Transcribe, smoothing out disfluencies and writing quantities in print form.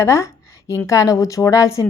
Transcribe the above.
కదా, ఇంకా నువ్వు చూడాల్సింది.